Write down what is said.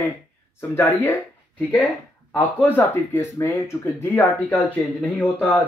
समझा रही है? ठीक है। अक्यूज़ेटिव केस में चूंकि दी आर्टिकल चेंज नहीं होता,